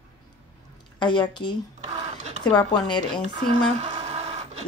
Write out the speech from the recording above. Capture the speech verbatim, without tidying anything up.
Ahí aquí se va a poner encima.